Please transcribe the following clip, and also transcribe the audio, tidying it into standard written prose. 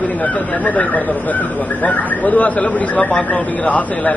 நடிச்ச தர்மதுரை படத்தோட பிரச்சனைக்கு வந்திருக்கோம். பொதுவாக செலிபிரிட்டிஸ் எல்லாம் பார்க்கணும் அப்படிங்கிற ஆசை எல்லாருக்கும்.